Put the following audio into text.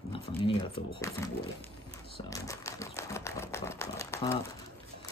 Not fun. And you gotta throw the whole thing away. So just pop, pop, pop, pop, pop.